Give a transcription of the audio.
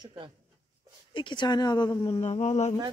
İki tane alalım bundan. Vallahi.